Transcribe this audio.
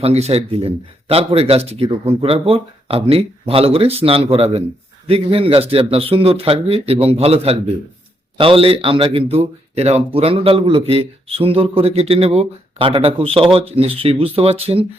Fungicide দিলেন। তারপরে গাছটিকে রোপণ করার পর আপনি ভালো করে স্নান করাবেন, দেখবেন গাছটি আপনার সুন্দর থাকবে এবং ভালো থাকবে। তাহলে আমরা কিন্তু এরকম পুরানো ডালগুলোকে সুন্দর করে কেটে নেব। কাটাটা খুব সহজ, নিশ্চয়ই বুঝতে পারছেন।